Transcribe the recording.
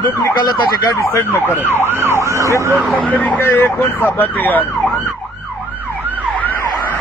दुख निकाला ताकि गाड़ी साइड में करो। ये कौन सा तरीका है, ये कौन सा बात है यार?